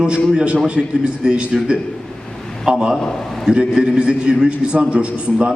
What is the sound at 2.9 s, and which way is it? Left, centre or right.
Speech, centre.